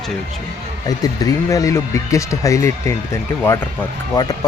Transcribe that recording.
చేయొచ్చు. అయితే డ్రీమ్ వ్యాలీలో బిగ్గెస్ట్ హైలైట్ ఏంటిదంటే water park. Water.